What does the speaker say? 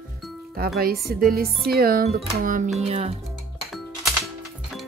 Tava aí se deliciando com a minha.